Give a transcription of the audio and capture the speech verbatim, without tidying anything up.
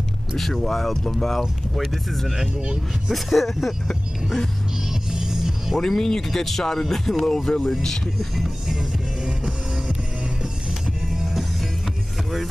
This shit wild, Lamau. Wait, this is in Englewood. What do you mean you could get shot in a little village?